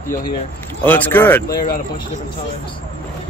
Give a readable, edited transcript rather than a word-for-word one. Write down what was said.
Deal here. Oh, that's good. Layered out a bunch of different times.